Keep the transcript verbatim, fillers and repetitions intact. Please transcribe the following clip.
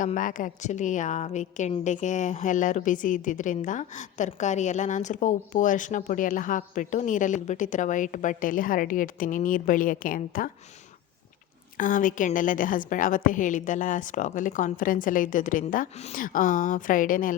Come back. Actually ಆ ವೀಕೆಂಡಿಗೆ ಎಲ್ಲರೂ busy ಇದ್ದಿದ್ದರಿಂದ ತರಕಾರಿ ಎಲ್ಲ ನಾನು ಸ್ವಲ್ಪ ಉಪ್ಪು, ಅರಿಶಿನ ಪುಡಿ ಎಲ್ಲ ಹಾಕಿಬಿಟ್ಟು ನೀರಲ್ಲಿ ಇಟ್ಬಿಟ್ಟು ಈ ಥರ ವೈಟ್ ಬಟ್ಟೆಯಲ್ಲಿ ಹರಡಿ ಇಡ್ತೀನಿ ನೀರು ಬಳಿಯೋಕ್ಕೆ ಅಂತ. ವೀಕೆಂಡಲ್ಲಿ ಅದೇ ಹಸ್ಬೆಂಡ್ ಅವತ್ತೇ ಹೇಳಿದ್ದಲ್ಲ ಲಾಸ್ಟ್ ವ್ಲಾಗಲ್ಲಿ, ಕಾನ್ಫರೆನ್ಸ್ ಎಲ್ಲ ಇದ್ದಿದ್ದರಿಂದ ಫ್ರೈಡೇನೇ.